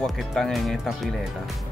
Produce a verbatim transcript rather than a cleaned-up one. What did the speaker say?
Que están en esta pileta.